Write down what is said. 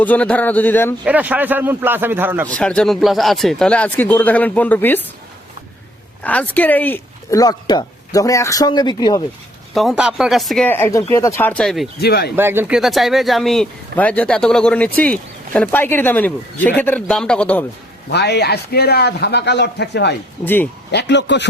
ওজনের ধারণা যদি দেন? এটা 4.5 মণ প্লাস আমি ধারণা করি। 4.5 মণ প্লাস আছে। তাহলে আজকে গরু দেখালেন 15 পিস। আজকের এই লটটা যখন একসঙ্গে বিক্রি হবে তখন তো আপনার কাছ থেকে একজন ক্রেতা ছাড় চাইবে। জি ভাই। বা একজন ক্রেতা চাইবে যে আমি ভাইয়ের যেহেতু এতগুলো গরু নিচ্ছি তাহলে পাইকারি দামে নিব, সেক্ষেত্রে দামটা কত হবে? ভাই আজকের ধামাকা লট থাকছে ভাই। জি। 1 লক্ষ।